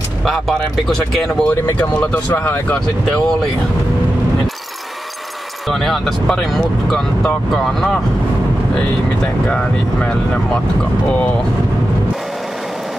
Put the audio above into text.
Vähän parempi kuin se Kenwood, mikä mulla tuossa vähän aikaa sitten oli. Niin on ihan tässä parin mutkan takana. Ei mitenkään ihmeellinen matka oo.